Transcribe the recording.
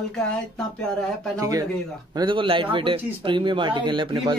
का है, इतना प्यारा है, पहना हुआ लगेगा। मतलब देखो लाइट वेट है, प्रीमियम आर्टिकल है अपने पास।